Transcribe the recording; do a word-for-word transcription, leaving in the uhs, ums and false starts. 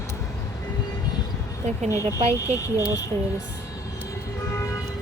দেখেন এটা পাইকে কি অবস্থা হয়ে গেছে।